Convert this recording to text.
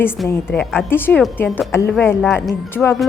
ಸ್ನೇಹಿತರೆ, ಅತಿಶಯೋಕ್ತಿ ಅಂತೂ ಅಲ್ವೇ ಅಲ್ಲ, ನಿಜವಾಗ್ಲೂ.